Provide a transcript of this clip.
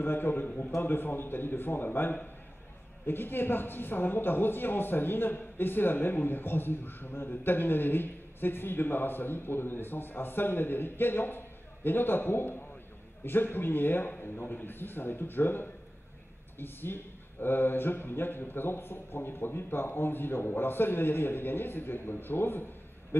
Vainqueur de groupe 1, deux fois en Italie, deux fois en Allemagne, et qui était parti faire la monte à Rosières-en-Saline, et c'est la même où il a croisé le chemin de Talina Derry, cette fille de Marasali, pour donner naissance à Salina Derry, gagnante à Pau, et jeune poulinière, elle est née en 2006, elle est toute jeune, ici, jeune poulinière qui nous présente son premier produit par Andy Leroux. Alors Salina Derry avait gagné, c'est déjà une bonne chose, mais